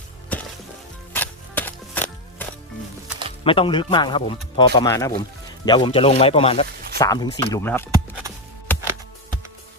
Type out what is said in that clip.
ไม่ต้องลึกมากนะครับผม พอประมาณนะครับผม เดี๋ยวผมจะลงไว้ประมาณสัก3 ถึง 4หลุมนะครับ